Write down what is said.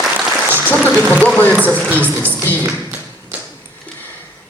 Що тобі подобається в пісні, в співі?